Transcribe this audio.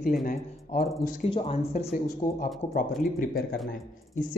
लेना है और उसके जो आंसर्स है उसको आपको प्रॉपरली प्रिपेयर करना है। इससे।